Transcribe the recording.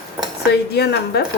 so இதையும் நம்ம